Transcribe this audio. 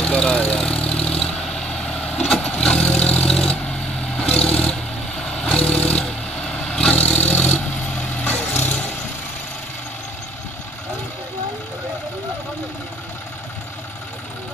करा यार।